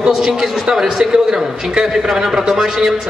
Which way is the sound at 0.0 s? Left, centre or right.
Centre.